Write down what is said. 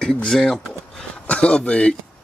Example of a